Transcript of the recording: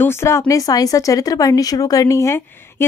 दूसरा, आपने साई सच्चरित्र पढ़नी शुरू करनी है। ये।